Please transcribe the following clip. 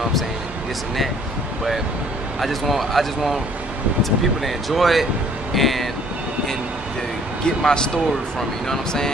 What I'm saying? This and that. But I just want to people to enjoy it and to get my story from it, you know what I'm saying?